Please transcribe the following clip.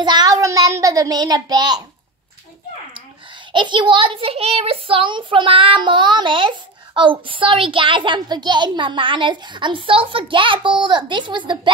I'll remember them in a bit. If you want to hear a song from our mamas, oh, sorry guys, I'm forgetting my manners. I'm so forgetful that this was the best.